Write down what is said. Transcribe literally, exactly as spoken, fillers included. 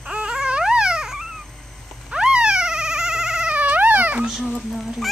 Как он жалобно орёт.